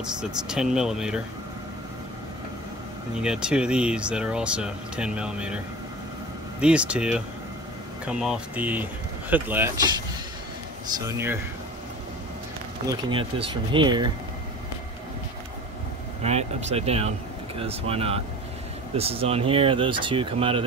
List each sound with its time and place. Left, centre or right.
0.0 s speech: centre
3.2 s speech: centre
6.6 s speech: centre
11.1 s speech: centre
12.8 s speech: centre
16.2 s speech: right